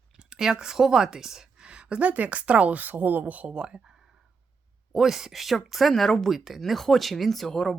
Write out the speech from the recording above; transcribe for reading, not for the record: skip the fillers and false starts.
Як сховатись. Ви знаєте, як страус голову ховає. Ось, щоб це не робити. Не хоче він цього робити.